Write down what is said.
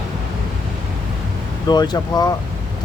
โดยเฉพาะ